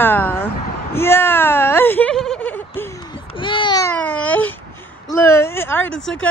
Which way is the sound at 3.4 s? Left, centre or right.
Centre.